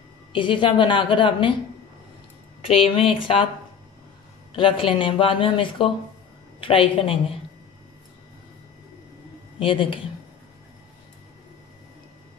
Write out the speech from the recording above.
इसी तरह बनाकर आपने ट्रे में एक साथ रख लेने हैं। बाद में हम इसको फ्राई करेंगे। ये देखें।